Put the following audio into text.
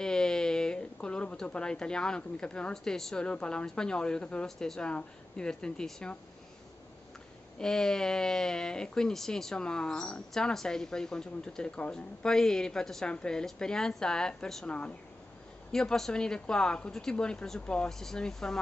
E con loro potevo parlare italiano, che mi capivano lo stesso, e loro parlavano in spagnolo, io capivo lo stesso, era divertentissimo. E quindi sì, insomma, c'è una serie di pro e di contro con tutte le cose. Poi ripeto sempre, l'esperienza è personale. Io posso venire qua con tutti i buoni presupposti, essendomi informata.